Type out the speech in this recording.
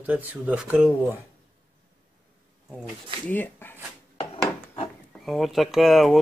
Отсюда в крыло. Вот. И вот такая вот.